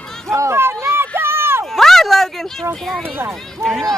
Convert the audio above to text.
Oh. Go, Nick, go! Run, Logan! Girl, get out of the way.